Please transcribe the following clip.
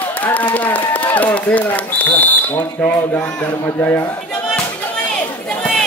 16-19. Poncol dan Darmajaya.